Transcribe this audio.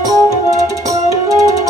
(no speech)